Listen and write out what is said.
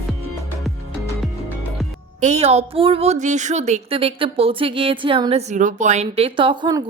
এই অপূর্ব দৃশ্য দেখতে দেখতে পৌঁছে গিয়েছি আমরা জিরো পয়েন্টে। তখন।